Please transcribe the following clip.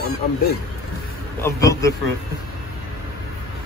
I'm big. I'm built different.